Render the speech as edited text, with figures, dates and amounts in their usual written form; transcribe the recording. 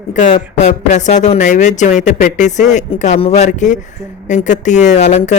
ఇంకా ప్రసాదం నైవేద్యం అయితే పెట్టేసి ఇంకా అమ్మవారికి ఇంకా అలంకరణ.